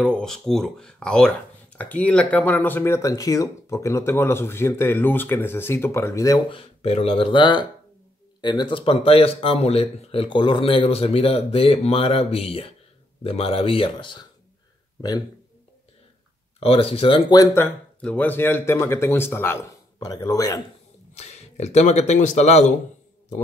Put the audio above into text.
Oscuro. Ahora, aquí en la cámara no se mira tan chido porque no tengo la suficiente luz que necesito para el video, pero la verdad, en estas pantallas AMOLED, el color negro se mira de maravilla. De maravilla, raza. ¿Ven? Ahora, si se dan cuenta, les voy a enseñar el tema que tengo instalado para que lo vean. El tema que tengo instalado,